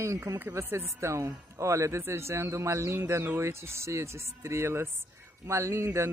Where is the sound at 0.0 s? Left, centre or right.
Right.